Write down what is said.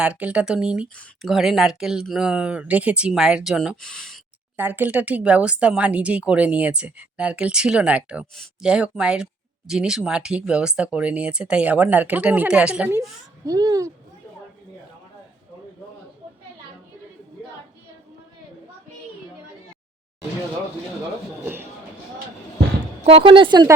নারকেলটা তো নিইনি, ঘরে নারকেল রেখেছি মায়ের জন্য। নারকেলটা ঠিক ব্যবস্থা মা নিজেই করে নিয়েছে, নারকেল ছিল না একটাও। যাই হোক, মায়ের জিনিস মা ঠিক ব্যবস্থা করে নিয়েছে, তাই আবার নারকেলটা নিতে আসলাম। হুম। কখন এসছেন?